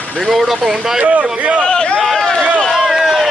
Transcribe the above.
നിങ്ങളോടൊപ്പം ഉണ്ടായിരിക്കുമെന്ന്.